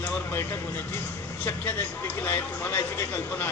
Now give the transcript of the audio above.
बैठक होण्याची शक्यता देखील आहे. तुम्हाला याची काही कल्पना आहे?